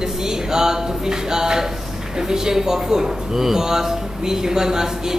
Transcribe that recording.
The sea to fishing for food because we human must eat.